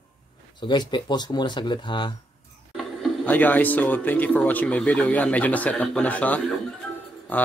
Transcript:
So guys, pause ko muna saglit ha. Hi guys, so thank you for watching my video. Yan, medyo na-set up ko na siya.